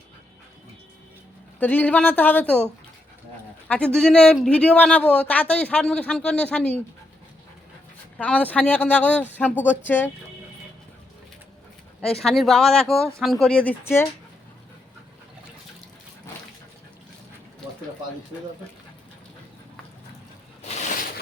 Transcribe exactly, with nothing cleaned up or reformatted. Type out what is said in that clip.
তো রিলস বানাতে হবে তো। আজকে দুজনে ভিডিও বানাবো, তাড়াতাড়ি সাবান মুখে স্নান করে নে সানি। আমাদের সানি এখন দেখো শ্যাম্পু করছে। এই সানির বাবা দেখো স্নান করিয়ে দিচ্ছে। বস্তাটা পা দিয়ে ছেড়ে দাও তো।